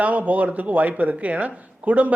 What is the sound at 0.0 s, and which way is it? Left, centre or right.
A man's voice, right.